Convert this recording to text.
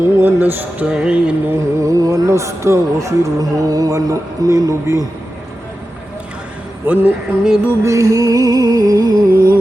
ونستعينه ونستغفره ونؤمن به.